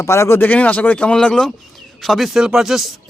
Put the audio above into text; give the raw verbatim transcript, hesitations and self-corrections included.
পায়রাগুলো দেখে নিন, আশা করি কেমন লাগলো। সবই সেল পারচেস।